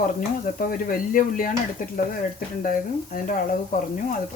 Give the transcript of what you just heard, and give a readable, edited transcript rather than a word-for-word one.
കുറഞ്ഞു. അതിപ്പോൾ ഒരു വലിയ ഉള്ളിയാണ് എടുത്തിട്ടുണ്ടായത്, അതിന്റെ അളവ് കുറഞ്ഞു. അത്.